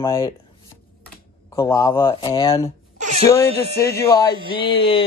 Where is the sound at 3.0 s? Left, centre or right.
Centre.